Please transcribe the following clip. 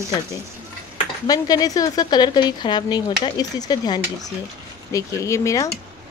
कर दें। बंद करने से उसका कलर कभी ख़राब नहीं होता, इस चीज़ का ध्यान दीजिए। देखिए ये मेरा।